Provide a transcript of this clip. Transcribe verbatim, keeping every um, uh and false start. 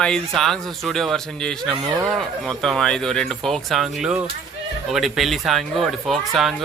ఐదు songs studio version చేసినాము. మొత్తం ఐదు, రెండు ఫోక్ సాంగ్లు, ఒకటి పెళ్లి సాంగ్, ఒకటి ఫోక్ సాంగ్.